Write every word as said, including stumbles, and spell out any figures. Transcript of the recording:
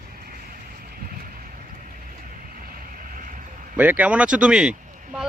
ভাইয়া, কেমন আছো তুমি? ভালো।